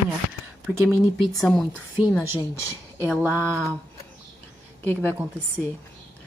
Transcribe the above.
Porque mini pizza muito fina, gente, ela... O que que vai acontecer?